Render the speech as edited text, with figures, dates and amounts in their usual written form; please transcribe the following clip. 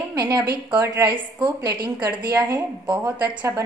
मैंने अभी curd rice को प्लेटिंग कर दिया है, बहुत अच्छा बना।